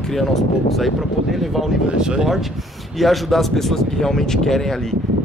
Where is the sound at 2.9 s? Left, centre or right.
Centre.